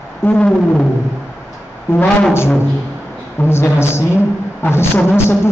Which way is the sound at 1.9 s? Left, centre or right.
Left.